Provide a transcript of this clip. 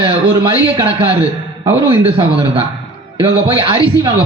ஒரு மளிகை கடைக்காரரு, அவரும் இந்து சகோதரர் தான். இவங்க போய் அரிசி வாங்க.